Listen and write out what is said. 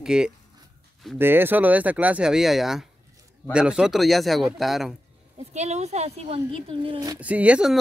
Que de solo de esta clase había ya. De los otros ya se agotaron. Es que él usa así guanguitos, miro. Sí, y esos no.